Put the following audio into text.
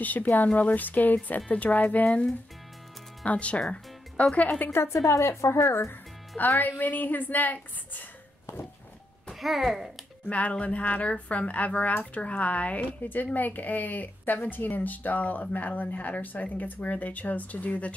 She should be on roller skates at the drive-in. Not sure. Okay, I think that's about it for her. All right, Minnie, who's next? Her. Madeline Hatter from Ever After High. They did make a 17-inch doll of Madeline Hatter, so I think it's weird they chose to do the